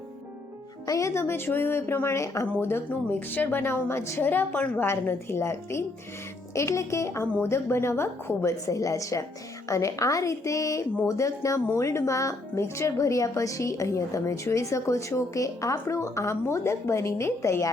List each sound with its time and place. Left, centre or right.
0.9 s a woman's voice: left
4.3 s a woman's voice: left
4.9 s speech: left